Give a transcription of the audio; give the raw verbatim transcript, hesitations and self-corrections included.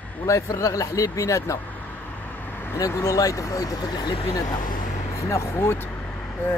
والله يفرغ الحليب بيناتنا. حنا نقولوا الله يدفق الحليب بيناتنا، حنا خوت.